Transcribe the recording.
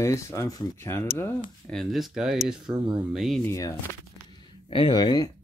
I'm from Canada, and this guy is from Romania. Anyway,